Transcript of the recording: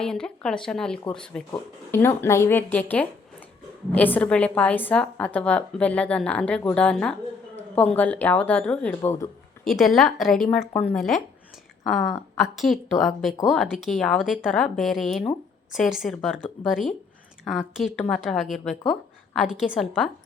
ಅಂದರೆ ಕಳಶನ ಅಲ್ಲಿ ಕೂರಿಸ್ಬೇಕು. ಇನ್ನು ನೈವೇದ್ಯಕ್ಕೆ ಹೆಸರುಬೇಳೆ ಪಾಯಸ ಅಥವಾ ಬೆಲ್ಲದನ್ನ, ಅಂದರೆ ಗುಡಾನ್ನ, ಪೊಂಗಲ್ ಯಾವುದಾದ್ರೂ ಇಡ್ಬೋದು. ಇದೆಲ್ಲ ರೆಡಿ ಮಾಡ್ಕೊಂಡ್ಮೇಲೆ ಅಕ್ಕಿ ಹಿಟ್ಟು ಆಗಬೇಕು. ಅದಕ್ಕೆ ಯಾವುದೇ ಥರ ಬೇರೆ ಏನು ಸೇರಿಸಿರಬಾರ್ದು, ಬರೀ ಅಕ್ಕಿ ಹಿಟ್ಟು ಮಾತ್ರ ಆಗಿರಬೇಕು. ಅದಕ್ಕೆ ಸ್ವಲ್ಪ.